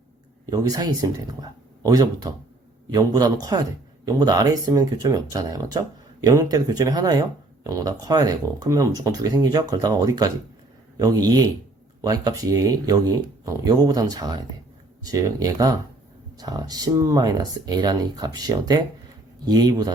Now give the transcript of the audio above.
여기 사이에 있으면 되는 거야. 어디서부터? 0보다는 커야 돼. 0보다 아래에 있으면 교점이 없잖아요. 맞죠? 0일 때도 교점이 하나예요. 0보다 커야 되고, 크면 무조건 두 개 생기죠? 그러다가 어디까지? 여기 2a, y값이 2a, 여기, 요거보다는 작아야 돼. 즉, 얘가, 자, 10-a라는 이 값이 어때? 2a보다.